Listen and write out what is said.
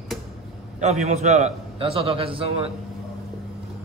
样品放出来了，燃烧头开始升温。